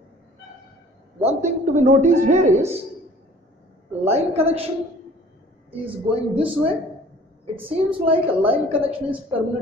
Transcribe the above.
One thing to be noticed here is line connection is going this way. It seems like a line connection is terminated.